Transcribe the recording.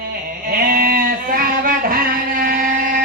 సావధాన.